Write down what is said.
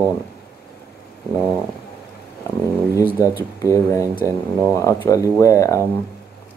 I mean, we use that to pay rent, and actually where I am.